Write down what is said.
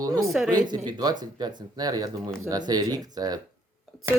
Ну, в середній. принципі, 25 центнер, я думаю, на цей рік це Це.